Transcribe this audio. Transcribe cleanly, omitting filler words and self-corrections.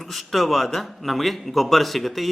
ಉತ್ಕೃಷ್ಟವಾದ ನಮಗೆ ಗೊಬ್ಬರ ಸಿಗುತ್ತೆ.